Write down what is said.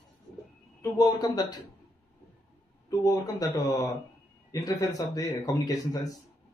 To overcome that interference of the communications.